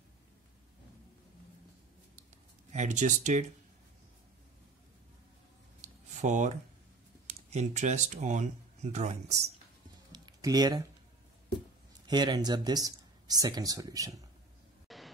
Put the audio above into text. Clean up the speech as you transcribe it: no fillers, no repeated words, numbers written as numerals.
Adjusted for interest on drawings. Clear है? Here ends up this second solution.